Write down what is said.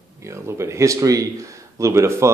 You know, a little bit of history, a little bit of fun.